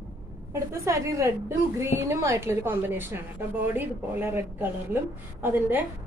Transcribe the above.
അടുത്ത സാരി റെഡും ഗ്രീനും ആയിട്ടുള്ളൊരു കോമ്പിനേഷനാണ് കേട്ടോ. ബോഡി ഇതുപോലെ റെഡ് കളറിലും അതിന്റെ